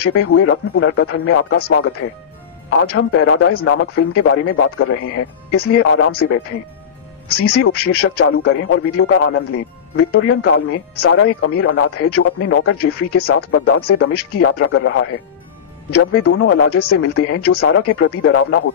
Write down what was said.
छिपे हुए रत्न पुनर्कथन में आपका स्वागत है। आज हम पैराडाइज नामक फिल्म के बारे में बात कर रहे हैं, इसलिए आराम से बैठें, सीसी उपशीर्षक चालू करें और वीडियो का आनंद लें। विक्टोरियन काल में सारा एक अमीर अनाथ है जो अपने नौकर जेफरी के साथ बगदाद से दमिश्क की यात्रा कर रहा है। जब वे दोनों अलाजस से मिलते हैं जो सारा के प्रति डरावना होता।